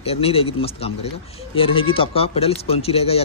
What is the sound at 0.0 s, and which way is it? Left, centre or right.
Speech, centre.